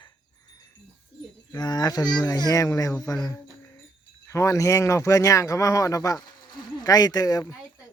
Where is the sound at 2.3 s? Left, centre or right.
Left.